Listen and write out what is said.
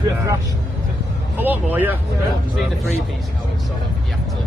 A lot more, yeah. Seeing the three piece now, it's sort of, you have to.